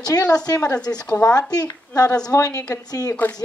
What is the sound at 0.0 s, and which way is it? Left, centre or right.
A woman's voice, left.